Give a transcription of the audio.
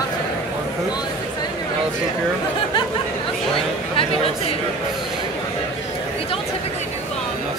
More poop. Another poop here. Happy hunting. We don't typically do